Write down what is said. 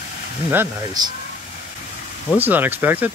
Isn't that nice? Well, this is unexpected.